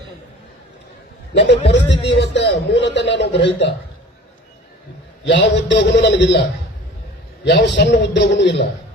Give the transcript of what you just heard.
ನಮ್ಮ ಪರಿಸ್ಥಿತಿ ಇವತ್ತ, ಮೂಲತಃ ನಾನೊಬ್ಬ ರೈತ. ಯಾವ ಉದ್ಯೋಗನೂ ನನಗಿಲ್ಲ, ಯಾವ ಸಣ್ಣ ಉದ್ಯೋಗನೂ ಇಲ್ಲ.